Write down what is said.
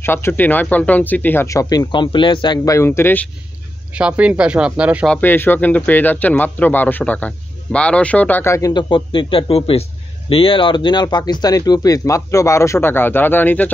67 Nayapaltan city হাট shopping complex 1/29 Shafin fashion. আপনারা শপে এসেও কিন্তু পেয়ে যাচ্ছেন মাত্র 1200 টাকায়। 1200 টাকায় কিন্তু প্রত্যেকটা two piece, real original Pakistani two piece মাত্র 1200 টাকা। যারা যারা নিতে